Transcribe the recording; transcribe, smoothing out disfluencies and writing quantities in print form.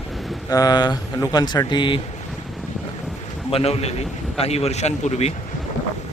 लोकांसाठी बनवलेली काही वर्षांपूर्वी.